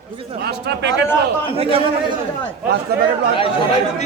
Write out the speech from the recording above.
পাঁচটা প্যাকেট। পাঁচটা প্যাকেট।